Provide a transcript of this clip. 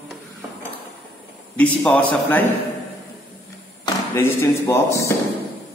DC power supply, resistance box.